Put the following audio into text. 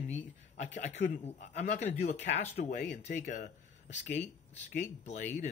I couldn't. I'm not going to do a castaway and take a skate blade.